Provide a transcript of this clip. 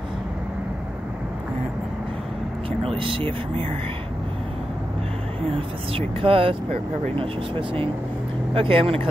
Can't really see it from here. Yeah, 5th Street cuts, private property, no trespassing. Okay, I'm going to cut.